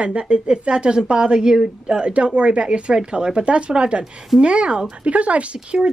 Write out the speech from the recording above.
And if that doesn't bother you, don't worry about your thread color. But that's what I've done. Now, because I've secured